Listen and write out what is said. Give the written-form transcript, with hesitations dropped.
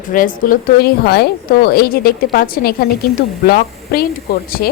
ড্রেসগুলো তৈরি হয়। তো এই যে দেখতে পাচ্ছেন এখানে কিন্তু ব্লক প্রিন্ট করছে।